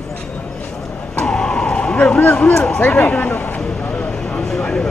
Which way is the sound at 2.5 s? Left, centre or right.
Centre.